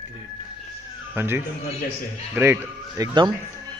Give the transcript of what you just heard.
हाँ जी, ग्रेट, एकदम।